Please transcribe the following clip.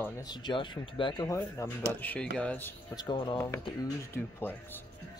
This is Josh from Tobacco Hut, and I'm about to show you guys what's going on with the Ooze Duplex.